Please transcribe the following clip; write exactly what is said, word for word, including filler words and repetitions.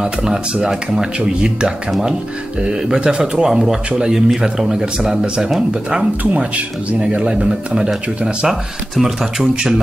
የማጥናት አቅማቸው ይዳከማል። በተፈጥሮ አእምሯቸው ላይ የሚፈጥረው ነገር ስላለ ሳይሆን በጣም too much እዚህ ነገር ላይ በመጠመዳቸው የተነሳ ትምህርታቸውን ችላ።